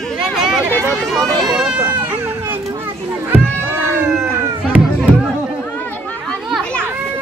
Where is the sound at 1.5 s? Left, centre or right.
Centre.